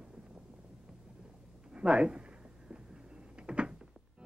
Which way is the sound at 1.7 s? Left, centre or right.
Right.